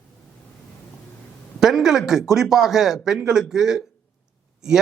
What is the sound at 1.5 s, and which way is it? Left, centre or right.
A man's voice, centre.